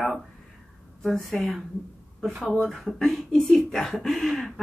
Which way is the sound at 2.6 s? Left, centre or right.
Centre.